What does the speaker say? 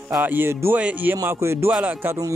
I ye duwaa, i ye i maakoyi duwaa la, kaatuŋ.